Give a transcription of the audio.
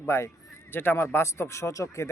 ভাই, যেটা আমার বাস্তব স্বচক্ষে।